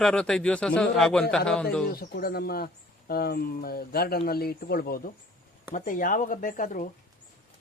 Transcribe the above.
65 ದಿವಸ ಸಹ ಆಗುವಂತಹ ಒಂದು ದಿವಸ ಕೂಡ ನಮ್ಮ ಗಾರ್ಡನ್ನಲ್ಲಿ ಇಟ್ಟುಕೊಳ್ಬೋದು. ಮತ್ತು ಯಾವಾಗ ಬೇಕಾದರೂ.